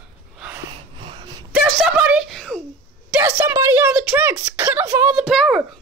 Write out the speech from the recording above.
There's somebody! There's somebody on the tracks! Cut off all the power!